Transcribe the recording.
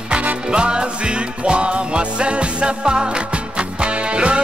Vas-y, crois-moi, c'est sympa. Le